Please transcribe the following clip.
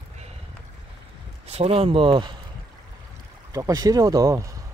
손은 뭐 조금 시려도.